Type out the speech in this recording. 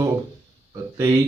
23۔